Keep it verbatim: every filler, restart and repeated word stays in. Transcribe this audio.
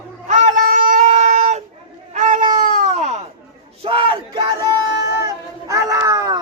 এলান, এলান, সরকারের এলান।